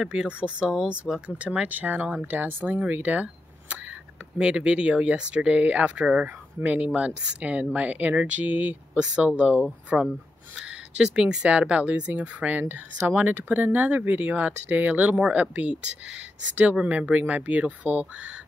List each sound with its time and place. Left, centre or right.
0.0 s speech: centre
11.0 s speech: centre
16.8 s speech: right